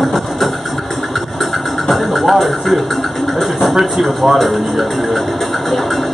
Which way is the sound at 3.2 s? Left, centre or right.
Centre.